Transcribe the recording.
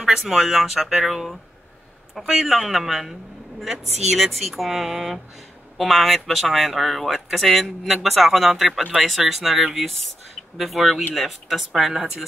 Siyempre small lang siya, pero okay lang naman. Let's see kung pumangit ba siya ngayon or what. Kasi nagbasa ako ng TripAdvisors na reviews before we left. Tapos parang lahat sila